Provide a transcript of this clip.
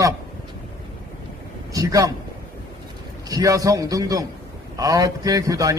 기감, 기하성 등등 9개 교단이.